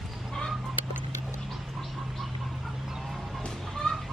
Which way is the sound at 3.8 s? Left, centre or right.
Left.